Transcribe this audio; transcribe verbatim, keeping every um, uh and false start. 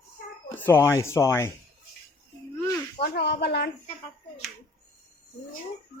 ซอยซอย อืมก้อนทอบาลานซ์จะปักเกอร์